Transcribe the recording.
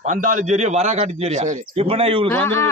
வந்தாலும் சரி வரா காட்டும் சரி. இப்ப இவங்களுக்கு வந்து.